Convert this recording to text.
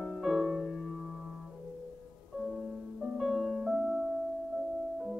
(no speech)